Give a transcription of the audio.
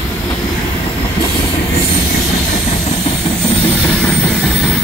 (no speech)